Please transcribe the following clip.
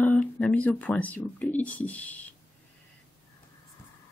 La mise au point, s'il vous plaît, ici.